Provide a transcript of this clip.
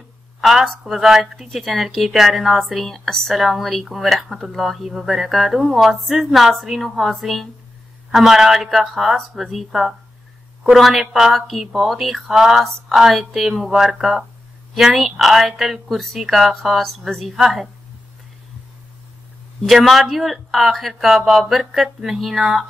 Ask वज़ाइफ teacher channel के प्यारे नाज़रीन, अस्सलाम वालेकुम वरहमतुल्लाहि वबरकातुहू। मुअज़्ज़िज़ नाज़रीन व हाज़रीन, हमारा आज का ख़ास वज़ीफ़ा कुरान पाक की बहुत ही ख़ास आयत मुबारका यानी आयतुल कुर्सी का ख़ास वज़ीफ़ा है। जमादिउल आखिर का बाबरकत महीना।